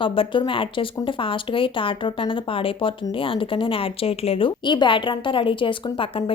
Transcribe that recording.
కొబ్బరి తురుము యాడ్ చేసుకుంటే ఫాస్ట్గా ఈ తాటి రొట్టె అనేది పాడైపోతుంది, అందుకని నేను యాడ్ చేయట్లేదు. ఈ బ్యాటర్ అంతా రెడీ చేసుకుని పక్కన.